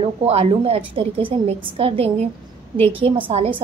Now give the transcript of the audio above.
को आलू में अच्छी तरीके से मिक्स कर देंगे। देखिए मसाले सब।